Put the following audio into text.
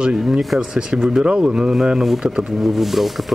Мне кажется, если бы выбирал, ну, наверное, вот этот бы выбрал, который.